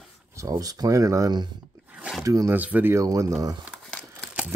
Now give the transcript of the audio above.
So I was planning on doing this video when the